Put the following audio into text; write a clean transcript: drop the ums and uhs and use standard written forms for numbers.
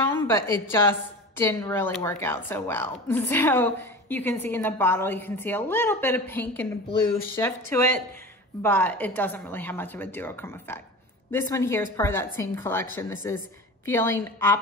But it just didn't really work out so well. So you can see in the bottle, you can see a little bit of pink and blue shift to it, but it doesn't really have much of a duochrome effect. This one here is part of that same collection. This is Feeling